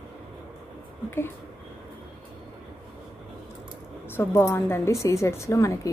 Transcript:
Okay, so బాగుందండి. సీజెడ్స్లో మనకి.